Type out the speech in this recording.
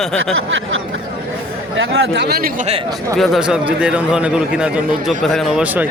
প্রিয় দর্শক, যদি এরকম ধরনের গরু কেনার জন্য উদ্যোগ থাকেন অবশ্যই।